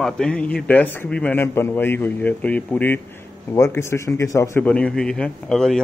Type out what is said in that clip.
आते हैं, ये डेस्क भी मैंने बनवाई हुई है, तो ये पूरी वर्क स्टेशन के हिसाब से बनी हुई है। अगर